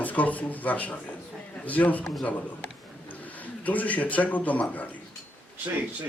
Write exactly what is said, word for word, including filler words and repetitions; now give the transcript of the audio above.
Związkowców w Warszawie, związków zawodowych, którzy się czego domagali? Czyich, czyich?